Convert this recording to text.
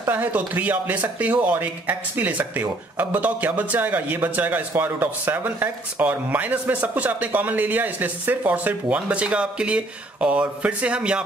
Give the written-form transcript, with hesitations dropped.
है तो 3 आप ले सकते हो और एक x भी ले सकते हो। अब बताओ क्या बच जाएगा, ये बच जाएगा square root of 7x और माइनस में सब कुछ आपने कॉमन ले लिया, इसलिए सिर्फ और सिर्फ 1 बचेगा आपके लिए। और फिर से हम यहाँ।